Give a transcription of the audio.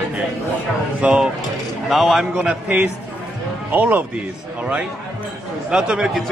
So now I'm gonna taste all of these, alright? 나 좀 이렇게.